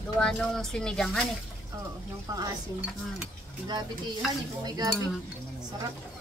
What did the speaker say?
Gawa nung sinigang, han eh. Oo, yung pang-asim. Gabi tiyo, han eh, kung may gabi. Sarap.